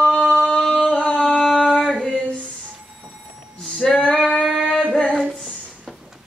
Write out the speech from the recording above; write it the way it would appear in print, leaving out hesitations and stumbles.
Are his servants.